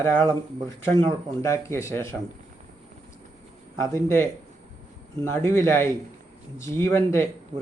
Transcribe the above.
ധാരാളം വൃക്ഷങ്ങൾ ഉണ്ടാക്കിയ ശേഷം അതിന്റെ നടുവിലായി ജീവന്റെ.